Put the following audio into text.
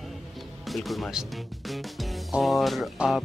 बिल्कुल मस्त। और आप?